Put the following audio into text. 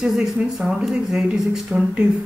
66 means 76, 86, 20.